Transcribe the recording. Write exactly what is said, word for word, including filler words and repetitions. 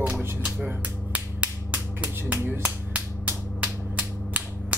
Which is for kitchen use.